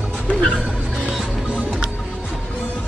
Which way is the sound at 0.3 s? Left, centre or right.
Left.